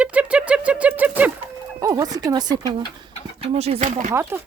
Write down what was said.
Тіп-тіп-тіп-тіп-тіп-тіп-тіп. Ого, скільки насипала. То, може, і забагато.